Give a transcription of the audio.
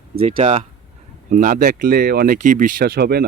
যেটা না দেখলে অনেকেই বিশ্বাস হবে না।